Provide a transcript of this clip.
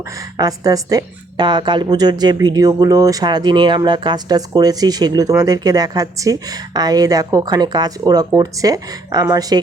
আস্তে আস্তে। তা কালী পুজোর যে ভিডিওগুলো সারাদিনে আমরা কাজ টাজ করেছি সেগুলো তোমাদেরকে দেখাচ্ছি। আর এ দেখো ওখানে কাজ ওরা করছে। আমার সেই।